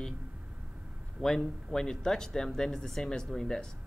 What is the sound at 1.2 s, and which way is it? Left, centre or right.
Speech, centre.